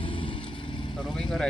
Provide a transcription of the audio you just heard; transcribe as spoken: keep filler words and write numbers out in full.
सर्व काही करायचं.